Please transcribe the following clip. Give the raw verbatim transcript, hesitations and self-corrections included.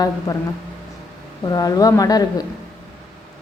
இருக்குது பாருங்கள், ஒரு அல்வா மாடம் இருக்குது.